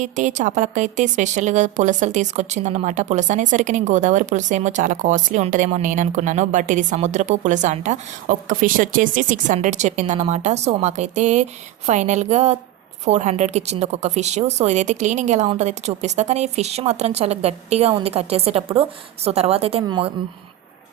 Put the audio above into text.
అయితే చేపలకైతే స్పెషల్గా పులసలు తీసుకొచ్చిందన్నమాట. పులస అనేసరికి నేను గోదావరి పులస ఏమో చాలా కాస్ట్లీ ఉంటుందేమో నేను అనుకున్నాను. బట్ ఇది సముద్రపు పులస అంట. ఒక్క ఫిష్ వచ్చేసి 600 చెప్పిందన్నమాట. సో మాకైతే ఫైనల్గా 400కి ఇచ్చింది ఒక్కొక్క ఫిష్. సో ఇదైతే క్లీనింగ్ ఎలా ఉంటుందో అయితే చూపిస్తా. కానీ ఫిష్ మాత్రం చాలా గట్టిగా ఉంది కట్ చేసేటప్పుడు. సో తర్వాత అయితే.